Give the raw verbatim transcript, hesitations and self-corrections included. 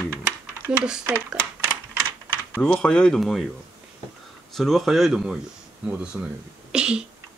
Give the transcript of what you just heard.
戻したいから。それは早いと思うよ。それは早いと思うよ。戻すのより。